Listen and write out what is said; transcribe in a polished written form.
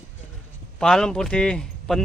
પાલનપુરથી 15.